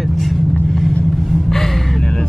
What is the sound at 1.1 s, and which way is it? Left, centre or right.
Gasp, centre.